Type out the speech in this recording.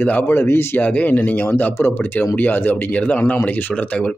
இது அவ்வளவு ஈஸியாக என்னை நீங்கள் வந்து அப்புறப்படுத்திட முடியாது அப்படிங்கிறது அண்ணாமலைக்கு சொல்கிற தகவல்.